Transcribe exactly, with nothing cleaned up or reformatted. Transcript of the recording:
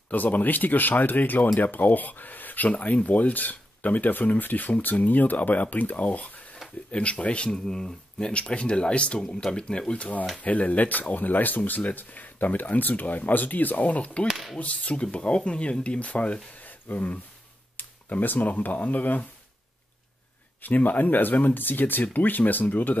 Das ist aber ein richtiger Schaltregler und der braucht schon ein Volt, damit er vernünftig funktioniert, aber er bringt auch entsprechenden, eine entsprechende Leistung, um damit eine ultra helle L E D, auch eine Leistungs-L E D, damit anzutreiben. Also die ist auch noch durchaus zu gebrauchen hier in dem Fall. Ähm, da messen wir noch ein paar andere. Ich nehme mal an, also wenn man sich jetzt hier durchmessen würde,